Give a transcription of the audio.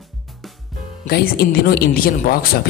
Guys, इन दिनों Indian box office.